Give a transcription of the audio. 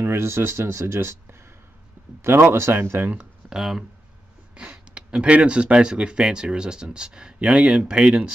And resistance are just, they're not the same thing. Impedance is basically fancy resistance. You only get impedance.